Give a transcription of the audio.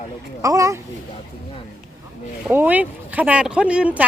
เอาละ โอ้ย ขนาดคนอื่นจับ